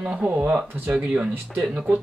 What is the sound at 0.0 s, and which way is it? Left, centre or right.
Speech, right.